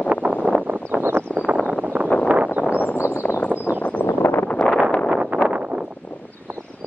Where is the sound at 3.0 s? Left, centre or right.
Left.